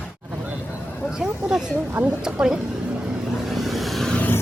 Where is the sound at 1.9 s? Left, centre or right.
Right.